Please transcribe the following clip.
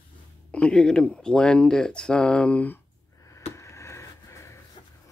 You're going to blend it some.